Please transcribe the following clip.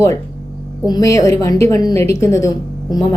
ഉമ്മയെ ഒരു വണ്ടി വന്ന് നെടിക്കുന്നതും ഉമ്മ.